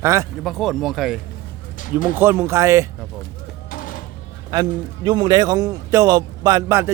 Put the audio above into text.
ฮะ อยู่บางโคนม่วงไข่ อยู่มงคลมงไค ครับผม อันอยู่หมองใดของเจ้าว่าบ้าน